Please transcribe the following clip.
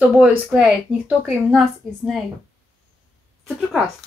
Тобою склеїть ніхто, крім нас із нею. Це прекрасно.